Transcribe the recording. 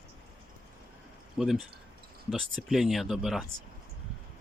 Будемо до сцеплення добиратися.